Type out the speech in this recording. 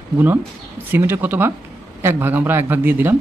গুণন সিমেন্টের কত ভাগ? এক ভাগ, আমরা এক ভাগ দিয়ে দিলাম।